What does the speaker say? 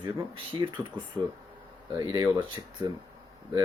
Şiir tutkusu ile yola çıktığım.